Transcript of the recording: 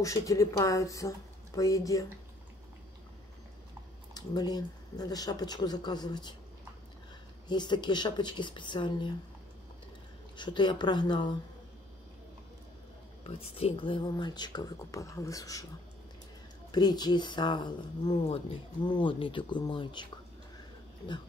Уши телепаются по еде. Блин, надо шапочку заказывать. Есть такие шапочки специальные. Что-то я прогнала. Подстригла его мальчика, выкупала, высушила. Причесала. Модный, модный такой мальчик. Да.